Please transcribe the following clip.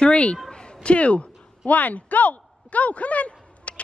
3, 2, 1, go. Go, come on.